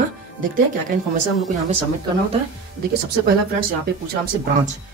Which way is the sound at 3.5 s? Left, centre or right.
Right.